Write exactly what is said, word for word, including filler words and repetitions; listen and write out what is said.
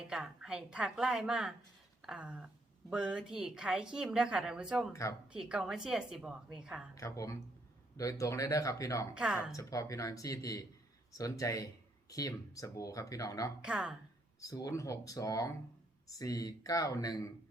ก็ให้ทักไลน์มาอ่าเบอร์ที่ขายครีมเด้อค่ะท่านผู้ชม ครับ ที่เกามาเชียร์สิบอกนี่ค่ะ ครับผม โดยตรงเลยเด้อครับพี่น้อง ค่ะ ครับเฉพาะพี่น้องที่ที่สนใจครีมสบู่ครับพี่น้องเนาะ ค่ะ ศูนย์ หก สอง สี่ เก้า หนึ่ง